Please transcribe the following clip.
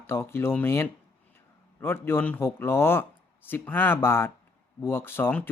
ต่อกิโลเมตร รถยนต์ 6 ล้อ 15 บาท บวก